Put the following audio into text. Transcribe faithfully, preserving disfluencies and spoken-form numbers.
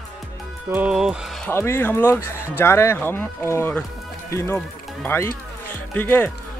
तो अभी हम लोग जा रहे हैं, हम और तीनों भाई, ठीक है।